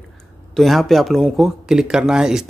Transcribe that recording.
तो यहाँ पे आप लोगों को क्लिक करना है इस।